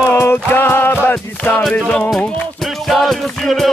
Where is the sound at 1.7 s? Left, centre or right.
Left.